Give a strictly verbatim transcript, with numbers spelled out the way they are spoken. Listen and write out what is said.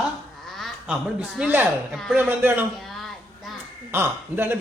ആ, നമ്മൾ ബിസ്മില്ല എപ്പോഴും നമ്മൾ എന്ത് വേണം? ആ, എന്താണ്?